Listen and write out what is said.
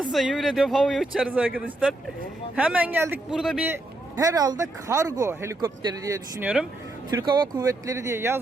Yemin ediyorum havaya uçarız arkadaşlar. Hemen geldik, burada bir herhalde kargo helikopteri diye düşünüyorum. Türk Hava Kuvvetleri diye.